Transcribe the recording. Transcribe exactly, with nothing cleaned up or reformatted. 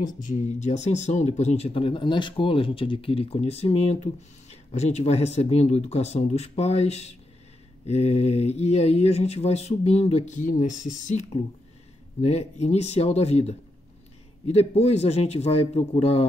de, de ascensão, depois a gente entra na escola, a gente adquire conhecimento, a gente vai recebendo educação dos pais, é, e aí a gente vai subindo aqui nesse ciclo, né, inicial da vida. E depois a gente vai procurar.